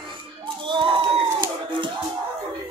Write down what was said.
আপনাকে খুন করার জন্য খামখা।